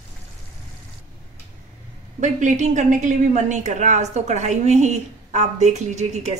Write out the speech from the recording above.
भाई प्लेटिंग करने के लिए भी मन नहीं कर रहा आज तो, कढ़ाई में ही आप देख लीजिए कि कैसे।